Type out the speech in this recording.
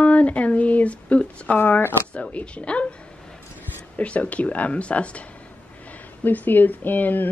And these boots are also H&M. They're so cute, I'm obsessed. Lucy is in